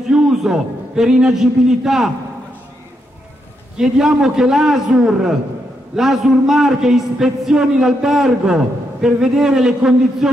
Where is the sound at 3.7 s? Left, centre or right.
Centre.